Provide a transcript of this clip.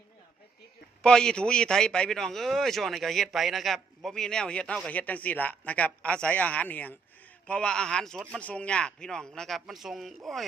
พออีถูอีไถไปพี่น้องเอ้ย ช่วงนี้ก็เฮ็ดไปนะครับ บ่มีแนวเฮ็ด เฮาก็เฮ็ดจั่งซี้ละนะครับ อาศัยอาหารแห้ง เพราะว่าอาหารสดมันส่งยากพี่น้องนะครับ มันส่ง โอ้ย